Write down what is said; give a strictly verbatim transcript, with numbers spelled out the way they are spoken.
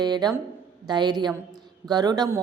చేయడం ధైర్యం. గరుడ.